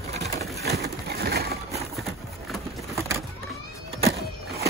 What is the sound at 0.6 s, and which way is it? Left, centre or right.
Pigeon, right.